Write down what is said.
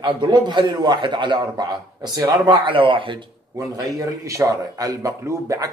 أقلبها للواحد على 4 يصير 4 على 1، ونغير الإشارة، المقلوب بعكس.